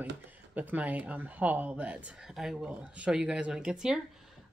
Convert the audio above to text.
With my haul that I will show you guys when it gets here.